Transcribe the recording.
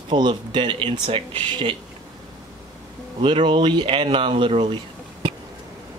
Full of dead insect shit. Literally and non-literally.